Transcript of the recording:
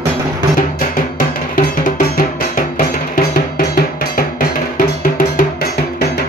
(no speech)